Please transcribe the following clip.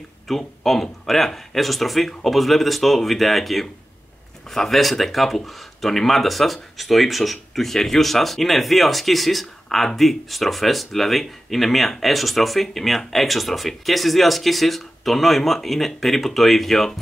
του ώμου. Ωραία, έσω στροφή όπως βλέπετε στο βιντεάκι. Θα δέσετε κάπου τον ιμάντα σας στο ύψος του χεριού σας. Είναι δύο ασκήσεις αντίστροφες, δηλαδή είναι μία έσω στροφή και μία έξω στροφή. Και στις δύο ασκήσεις το νόημα είναι περίπου το ίδιο.